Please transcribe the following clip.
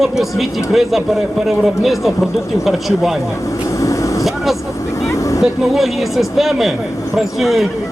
В світі криза перевиробництва продуктів харчування. Зараз такі технології системи працюють.